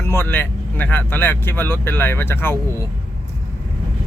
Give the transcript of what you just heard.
หมดแหละนะครับตอนแรกคิดว่ารถเป็นไรว่าจะเข้าอู่